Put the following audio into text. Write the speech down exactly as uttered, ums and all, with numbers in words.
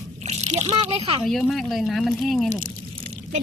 เยอะมากเลยค่ะ เอาเยอะมากเลยน้ำมันแห้งไงลูก